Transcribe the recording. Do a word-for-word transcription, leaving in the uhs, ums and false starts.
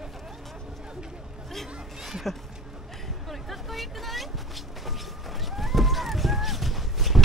これかっこいいくない？